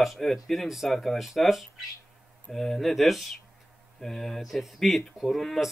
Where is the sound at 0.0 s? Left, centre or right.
Centre.